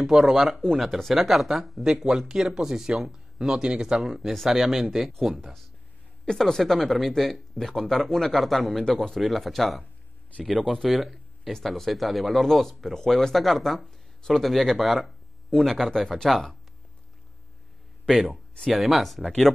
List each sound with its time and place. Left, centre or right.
0.0 s speech: centre
4.2 s speech: centre
6.2 s speech: centre
9.2 s speech: centre
13.8 s a sound: centre
14.4 s speech: centre
18.1 s speech: centre